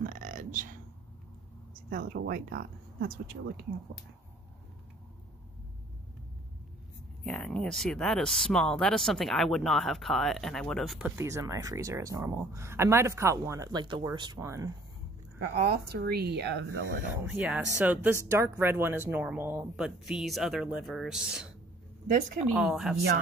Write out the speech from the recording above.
On the edge. See that little white dot? That's what you're looking for. Yeah, and you can see that is small. That is something I would not have caught, and I would have put these in my freezer as normal. I might have caught one, like the worst one. But all three of the littles. Yeah, so this dark red one is normal, but these other livers This can be all have young.